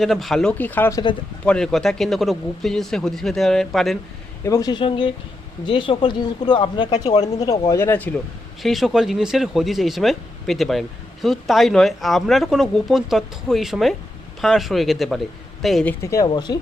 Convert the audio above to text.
জন্য ভালো কি খারাপ সেটা পরের কথা, কিন্তু কোনো গুপ্ত জিনিসের হদিশ পেতে পারেন এবং সেই সঙ্গে যে সকল জিনিসগুলো আপনার কাছে অনেকদিন ধরে অজানা ছিল সেই সকল জিনিসের হদিশ এই সময় পেতে পারেন। শুধু তাই নয়, আপনার কোনো গোপন তথ্য এই সময় ফাঁস হয়ে যেতে পারে, তাই এদিক থেকে অবশ্যই।